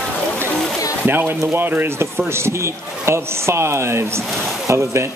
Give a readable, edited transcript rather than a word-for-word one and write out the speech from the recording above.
Now in the water is the first heat of 5 of event.